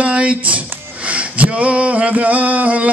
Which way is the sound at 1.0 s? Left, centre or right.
Right.